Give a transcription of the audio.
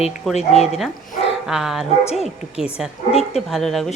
Great করে দিয়ে দিলাম। আর হচ্ছে একটু কেসার, দেখতে ভালো লাগবে।